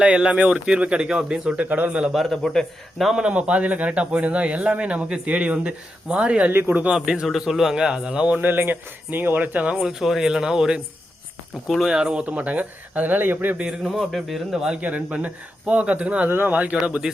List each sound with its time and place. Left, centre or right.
0.0 s speech: right
1.6 s speech: right
2.3 s a man's voice: centre
3.2 s speech: right
6.5 s speech: right
6.9 s a man's voice: centre
8.4 s speech: right
9.8 s a man's voice: centre
11.9 s a man's voice: centre
12.2 s speech: right
13.6 s a man's voice: centre
14.0 s speech: centre
14.5 s a man's voice: centre
14.8 s speech: right